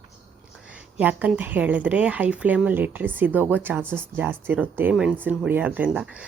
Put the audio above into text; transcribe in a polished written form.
ಯಾಕಂತ ಹೇಳಿದರೆ ಹೈ ಫ್ಲೇಮಲ್ಲಿ ಇಟ್ಟರೆ ಸಿದೋಗೋ ಚಾನ್ಸಸ್ ಜಾಸ್ತಿ ಇರುತ್ತೆ ಮೆಣಸಿನ ಹುಳಿ ಆದ್ದರಿಂದ.